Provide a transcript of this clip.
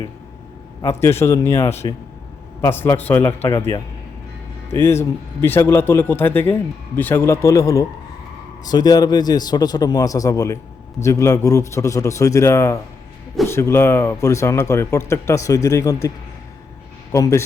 আত্মীয় স্বজন নিয়ে আসে 5 লাখ 6 লাখ টাকা দিয়া। তো এই যে ভিসাগুলা তোলে কোথায় থেকে? ভিসাগুলা তোলে হলো সৌদি আরবে যে ছোট ছোট মুয়াসাসা বলে, যেগুলা গ্রুপ ছোট ছোট সৌদিরা সেগুলা পরিচালনা করে। প্রত্যেকটা সৌদিরই কিন্তু কম বেশি।